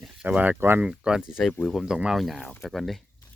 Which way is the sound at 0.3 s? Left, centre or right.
Right.